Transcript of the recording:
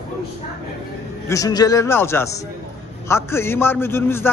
Düşüncelerini alacağız. Hakkı, İmar Müdürümüzden.